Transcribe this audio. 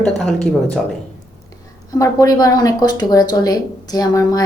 তাহলে কিভাবে চলে? আমার পরিবার অনেক কষ্ট করে চলে, যে আমার মা।